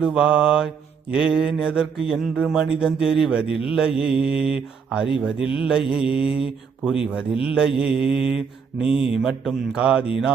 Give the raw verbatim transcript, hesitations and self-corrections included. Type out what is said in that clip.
வாய். ஏன் எதற்கு என்று மனிதன் தெரிவதில்லையே, அறிவதில்லையே, புரிவதில்லையே. நீ மட்டும் காதினா.